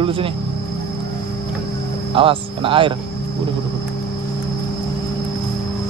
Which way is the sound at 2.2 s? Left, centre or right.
Centre.